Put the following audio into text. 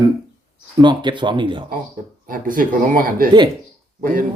น้อง72นี่แหล้ว เอ้าให้ไปซื้อขนมมาหันเด้ เด้ บ่เห็น